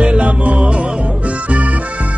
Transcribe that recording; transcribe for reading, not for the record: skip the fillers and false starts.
El amor.